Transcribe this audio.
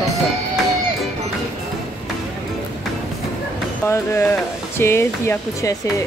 और चेज़ या कुछ ऐसे।